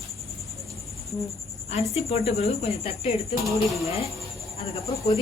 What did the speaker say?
அரிசி போட்ட பிறகு கொஞ்சம் தட்டை எடுத்து மூடிடுங்க. அதுக்கப்புறம் கொதி.